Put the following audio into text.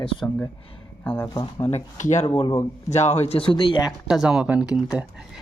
এর সঙ্গে। হ্যাঁ দেখো, মানে কী আর বলবো, যা হয়েছে শুধু এই একটা জামা প্যান্ট কিনতে।